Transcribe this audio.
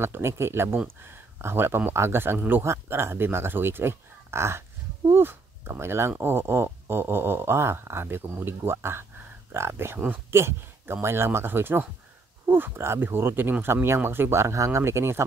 Nato ni kay labong wala pa mo agas ang luha. Grabe mga kasuiks eh. Kamay na lang. Oh. Abi ko mudigwa. Grabe. Okay. Kamay na lang mga kasuiks no. Grabe hurot yun yung samyang mga kasuiks. Barang hangam ni kaning.